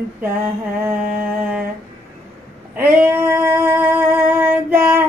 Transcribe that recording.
عندها.